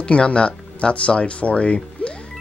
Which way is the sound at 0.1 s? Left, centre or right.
Left.